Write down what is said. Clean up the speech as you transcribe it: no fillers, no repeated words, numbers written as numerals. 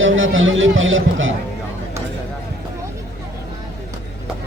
चालवले पहिला पुकार.